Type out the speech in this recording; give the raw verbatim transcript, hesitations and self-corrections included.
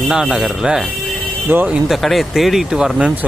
அண்ணா நகரில் இதோ இந்த கடையை தேடிட்டு வரணும்னு சொல்லி.